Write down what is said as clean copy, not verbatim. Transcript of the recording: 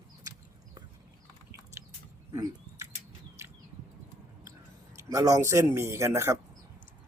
มาลองเส้นหมี่กันนะครับ